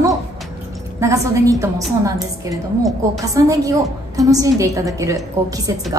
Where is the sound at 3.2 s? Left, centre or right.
Centre.